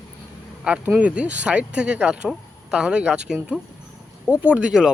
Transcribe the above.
আর তুমি যদি সাইড থেকে কাটো তাহলে গাছ কিন্তু ওপর দিকে।